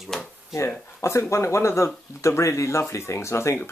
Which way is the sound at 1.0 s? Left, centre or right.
Left.